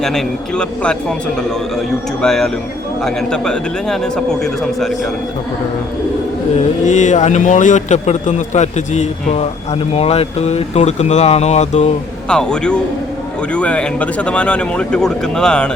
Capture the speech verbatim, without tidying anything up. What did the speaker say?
ഞാൻ എനിക്കുള്ള പ്ലാറ്റ്ഫോംസ് ഉണ്ടല്ലോ, യൂട്യൂബ് ആയാലും അങ്ങനത്തെ ഇതിൽ ഞാൻ സപ്പോർട്ട് ചെയ്ത് സംസാരിക്കാറുണ്ട്. ഏഹ് ഈ അനുമോളെ ഒറ്റപ്പെടുത്തുന്ന സ്ട്രാറ്റജി ഇപ്പോൾ അനുമോളായിട്ട് ഇട്ട് കൊടുക്കുന്നതാണോ അതോ? ആ, ഒരു ഒരു എൺപത് ശതമാനം അനുമോൾ ഇട്ട് കൊടുക്കുന്നതാണ്.